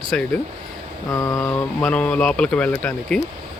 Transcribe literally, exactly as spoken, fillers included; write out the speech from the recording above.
Side మనం లోపలికి వెళ్ళటానికి.